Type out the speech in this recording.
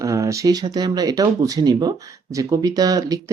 সেই সাথে আমরা এটাও বুঝে নিব যে কবিতা লিখতে।